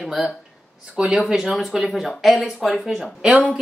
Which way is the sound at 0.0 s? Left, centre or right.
Centre.